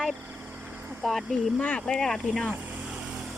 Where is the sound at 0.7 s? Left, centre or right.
Right.